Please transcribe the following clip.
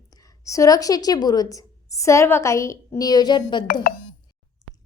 सुरक्षेचे बुरुज, सर्व काही नियोजनबद्ध.